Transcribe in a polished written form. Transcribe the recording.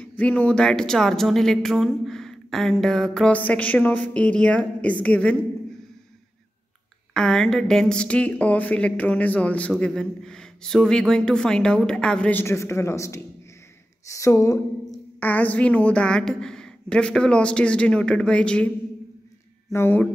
We know that charge on electron and cross section of area is given and density of electron is also given. So we're going to find out average drift velocity. So as we know that drift velocity is denoted by J. Now